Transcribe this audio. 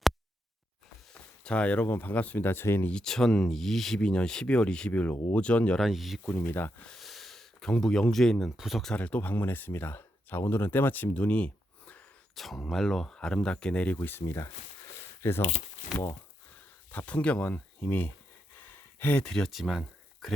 자, 여러분 반갑습니다. 저희는 2022년 12월 20일 오전 11시 29분입니다. 경북 영주에 있는 부석사를 또 방문했습니다. 자, 오늘은 때마침 눈이 정말로 아름답게 내리고 있습니다. 그래서 뭐 다 풍경은 이미 해드렸지만.